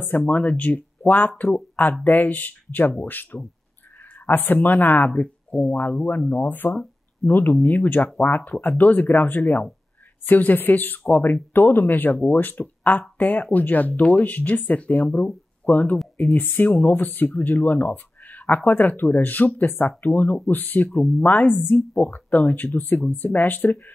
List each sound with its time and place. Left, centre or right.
0.2 s speech: left